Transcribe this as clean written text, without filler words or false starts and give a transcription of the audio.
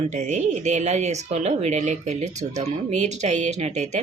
ఉంటుంది. ఇది ఎలా చేసుకోవాలో వీడియోలోకి వెళ్ళి చూద్దాము. మీరు ట్రై చేసినట్టయితే.